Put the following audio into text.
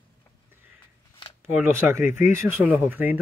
Por los sacrificios o las ofrendas.